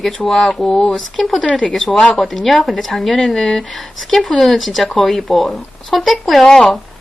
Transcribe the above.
좋아하고 스킨푸드를 되게 좋아하거든요. 근데 작년에는 스킨푸드는 진짜 거의 뭐 손 뗐고요.